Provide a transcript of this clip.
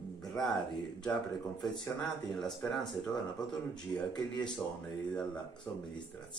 rari già preconfezionati nella speranza di trovare una patologia che li esoneri dalla somministrazione.